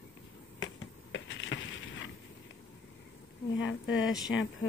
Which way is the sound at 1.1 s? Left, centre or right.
Left.